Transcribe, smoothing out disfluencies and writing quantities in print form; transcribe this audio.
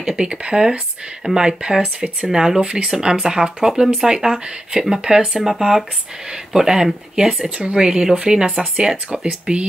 A big purse, and my purse fits in there lovely. Sometimes I have problems like that, fit my purse in my bags, but yes, it's really lovely. And as I say, it's got this